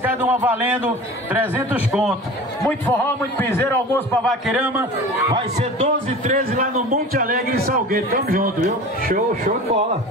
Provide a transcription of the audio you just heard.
Cada uma valendo 300 conto. Muito forró, muito piseiro, almoço pra Vaqueirama. Vai ser 12 e 13 lá no Monte Alegre, em Salgueiro. Tamo junto, viu? Show, show de bola.